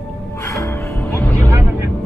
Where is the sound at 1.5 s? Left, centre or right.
Right.